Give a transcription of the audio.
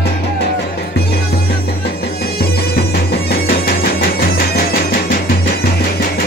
(no speech)